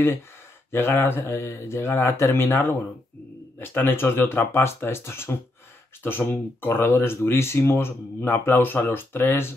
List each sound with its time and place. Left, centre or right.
0.7 s speech: left